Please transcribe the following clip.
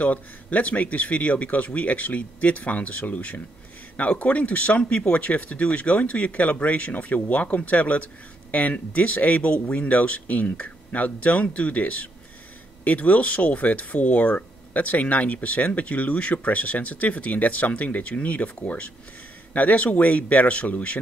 Thought, let's make this video because we actually did find a solution. Now, according to some people, what you have to do is go into your calibration of your Wacom tablet and disable Windows Ink. Now, don't do this. It will solve it for, let's say, 90%, but you lose your pressure sensitivity, and that's something that you need, of course. Now, there's a way better solution.